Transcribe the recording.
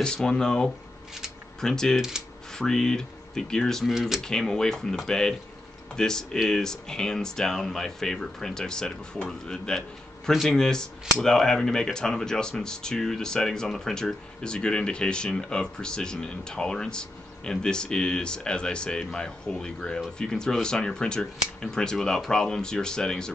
This one though, printed, freed, the gears move, it came away from the bed. This is hands down my favorite print. I've said it before that printing this without having to make a ton of adjustments to the settings on the printer is a good indication of precision and tolerance. And this is, as I say, my holy grail. If you can throw this on your printer and print it without problems, your settings are